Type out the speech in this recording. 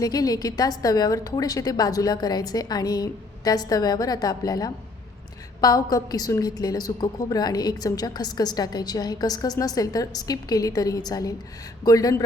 गेले की त्याच तव्यावर थोडेसे ते बाजूला करायचे आणि त्याच तव्यावर आता आपल्याला पाव कप किसून घेतलेलं सुकं खोबरं आणि 1 चमचा खसखस टाकायची आहे. खसखस नसेल तर स्किप केली तरीही चालेल. गोल्डन.